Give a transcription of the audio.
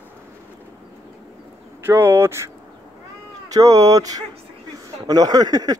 George! George! Oh no.